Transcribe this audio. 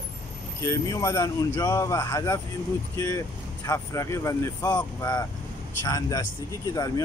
که می اومدن اونجا و هدف این بود که تفرقه و نفاق و چند دستگی که در میان.